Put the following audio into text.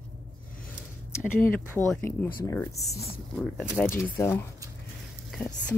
I do need to pull, I think, most of my root veggies though, because some